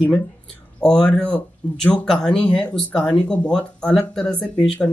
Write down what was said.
में। और जो कहानी है उस कहानी को बहुत अलग तरह से पेश करने।